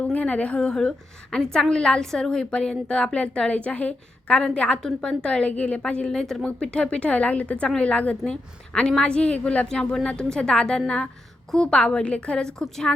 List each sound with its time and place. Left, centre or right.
0.0 s a woman's voice: left
9.6 s a woman's voice: centre
12.5 s a woman's voice: centre